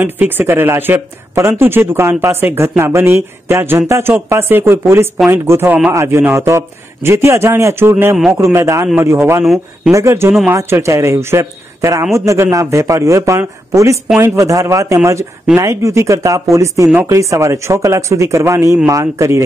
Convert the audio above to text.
Fix કરેલા છે, પરંતુ જે દુકાન પાસે ઘટના બની ત્યાં જનતા ચોક પાસે કોઈ પોલીસ પોઈન્ટ ગોઠવવામાં આવ્યો ન હતો, જેથી અજાણ્યા ચોરને મોકળું મેદાન મળ્યું હોવાનું નગરજનોમાં ચર્ચાઈ રહ્યું છે. ત્યારે આમોદનગરના વેપારીઓએ પણ પોલીસ પોઈન્ટ વધારવા તેમજ નાઇટ ડ્યુટી કરતા પોલીસની નોકરી સવારે 6 કલાક સુધી કરવાની માંગ કરી.